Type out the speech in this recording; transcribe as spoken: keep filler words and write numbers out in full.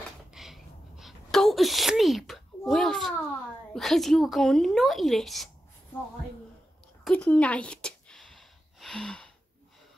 Go to sleep. Why? Because you were going to naughty list. Fine. Good night.